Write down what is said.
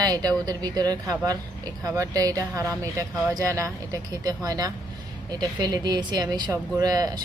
এটা ওদের ভিতরের খাবার, এই খাবারটা এটা হারাম, এটা খাওয়া যায় না, এটা খেতে হয় না। এটা ফেলে দিয়েছি আমি সবগুলো।